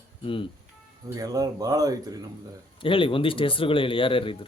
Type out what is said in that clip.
ಅವ್ರೆಲ್ಲರೂ ಭಾಳ ಐತ್ರಿ ನಮ್ದು. ಹೇಳಿ, ಒಂದಿಷ್ಟು ಹೆಸರುಗಳು ಹೇಳಿ, ಯಾರ್ಯಾರು ಇದ್ರು?